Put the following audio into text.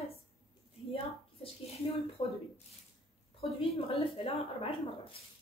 هي كيفاش كيحميو ال produit. Produit مغلف على 4 المرات.